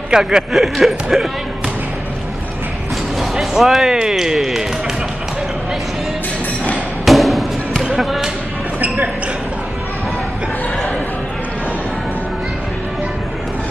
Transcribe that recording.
かく。おい。